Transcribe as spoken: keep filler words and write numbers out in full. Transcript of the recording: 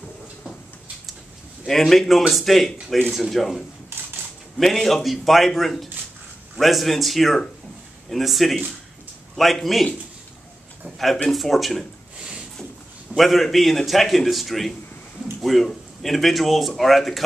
And make no mistake, ladies and gentlemen, many of the vibrant residents here in the city, like me, have been fortunate. Whether it be in the tech industry, where individuals are at the